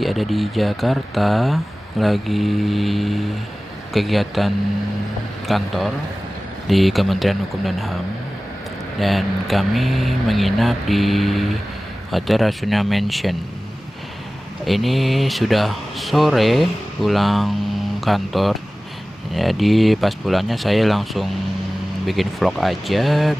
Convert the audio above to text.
Ada di Jakarta, lagi kegiatan kantor di Kementerian Hukum dan HAM, dan kami menginap di Hotel Rasuna Mansion. Ini sudah sore pulang kantor, jadi pas pulangnya saya langsung bikin vlog aja.